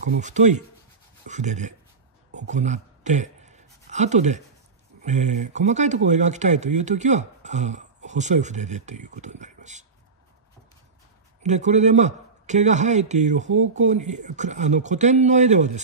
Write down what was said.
この太い筆で行って、後で、細かいところを描きたいという時は細い筆でということになります。で、これで毛が生えている方向に、古典の絵ではです。